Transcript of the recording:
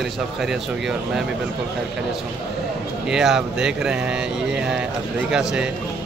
सब खैरियत होगी और मैं भी बिल्कुल खैर खैरियत हूँ। ये आप देख रहे हैं, ये हैं अफ्रीका से।